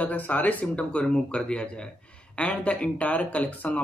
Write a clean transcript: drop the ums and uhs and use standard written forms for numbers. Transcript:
अगर सारे सिम्टम को रिमूव कर दिया जाए and the entire collection.